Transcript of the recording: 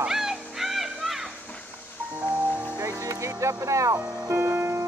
Make sure you keep jumping out.